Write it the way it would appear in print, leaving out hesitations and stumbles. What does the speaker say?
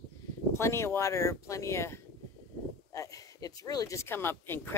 Plenty of water, plenty of, it's really just come up incredibly.